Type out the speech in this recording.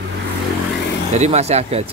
Jadi masih agak.